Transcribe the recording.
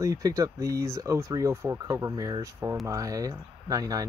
I picked up these 0304 Cobra mirrors for my 99